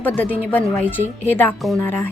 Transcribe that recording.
पद्धतीने बनवायची हे दाखवणार आहे.